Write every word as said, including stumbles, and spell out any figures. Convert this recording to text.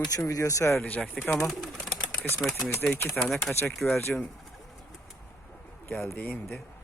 Uçum videosu ayarlayacaktık ama kısmetimizde iki tane kaçak güvercin geldi indi.